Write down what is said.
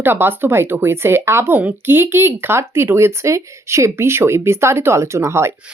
বাস্তবায়িত হয়েছে এবং কি কি ঘাটতি রয়েছে সে বিষয়ে বিস্তারিত আলোচনা হয়।